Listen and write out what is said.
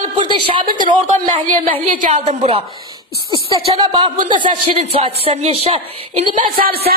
Burada işəmirdin, oradan məhliyə gəldim bura. İstəkənə bax, bunda sən şirin çay içsən, yeşə. İndi mən səni.